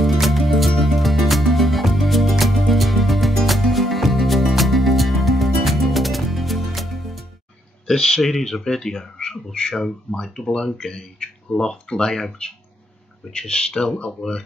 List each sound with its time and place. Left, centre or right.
0.0 s music: centre
7.8 s a sound: centre
8.2 s speech: centre
13.3 s speech: left